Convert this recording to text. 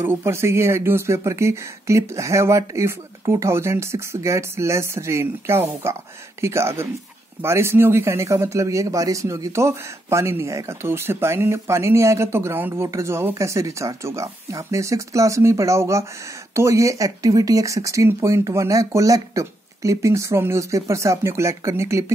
ऊपर से ये न्यूज़पेपर की क्लिप है, what if 2006 gets less rain, क्या होगा, ठीक है। अगर बारिश नहीं होगी, कहने का मतलब ये है कि बारिश नहीं होगी तो पानी नहीं आएगा, तो उससे पानी नहीं आएगा तो ग्राउंड वाटर जो है वो कैसे रिचार्ज होगा। आपने 6th class में ही पढ़ा होगा। तो ये एक्टिविटी एक 16.1 है, collect clippings from newspaper से आपने कलेक्ट करनी क्लिपिंग।